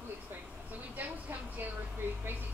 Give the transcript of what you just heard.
Explains that. So when devils come together with food, basically.